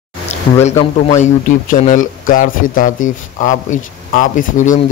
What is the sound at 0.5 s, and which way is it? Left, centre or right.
A man's voice, left.